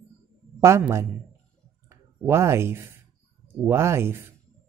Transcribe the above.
Paman. Wife, wife.